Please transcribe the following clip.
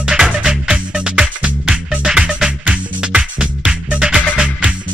(no speech)